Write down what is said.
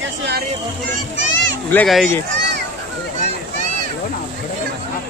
Black आएगी।